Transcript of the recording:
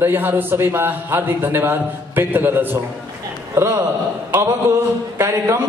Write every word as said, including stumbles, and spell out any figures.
र यहाँहरू सबैमा हार्दिक धन्यवाद व्यक्त गर्दछौँ। र अबको कार्यक्रम।